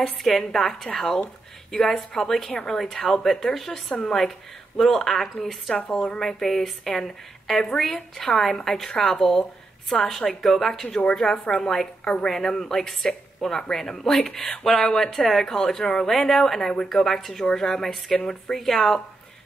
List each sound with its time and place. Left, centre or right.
0.3 s speech: centre
12.0 s speech: left
12.3 s speech: centre